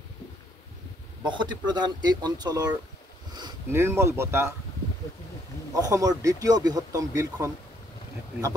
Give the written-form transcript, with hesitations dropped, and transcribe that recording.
বসতি প্ৰধান এই অঞ্চলৰ নিৰ্মল বতাহ, অসমৰ দ্বিতীয় বৃহত্তম বিলখন।